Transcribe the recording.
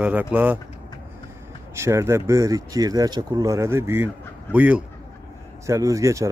Bayroqlar shaharda bir ikki yerda archa qurilar edi. Bugun, bu yil sal o'zgacha.